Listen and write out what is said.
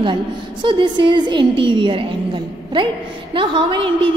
So this is interior angle, right? Now how many interior